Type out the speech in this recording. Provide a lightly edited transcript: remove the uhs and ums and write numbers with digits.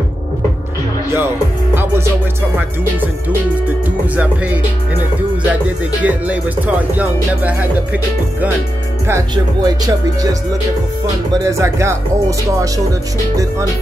Yo, I was always taught my dues and dues, the dues I paid and the dues I did to get laid. Was taught young, never had to pick up a gun. Pat your boy Chubby, just looking for fun. But as I got old, scars show the truth that.